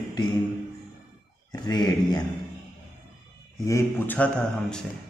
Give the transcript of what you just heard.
15 radian, यही पूछा था हमसे।